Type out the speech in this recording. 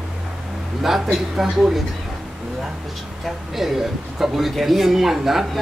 Lata de carbureto. Lata de carbureto. É, o carbureto vinha numa lata.